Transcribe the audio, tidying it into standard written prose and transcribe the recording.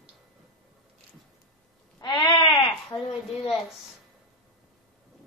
How do I do this?